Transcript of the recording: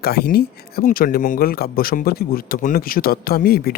কাহিনী এবং চণ্ডীমঙ্গল কাব্য সম্পর্কে গুরুত্বপূর্ণ কিছু তথ্য আমি এই ভিডিও।